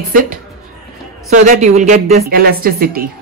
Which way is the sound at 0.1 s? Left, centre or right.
Right.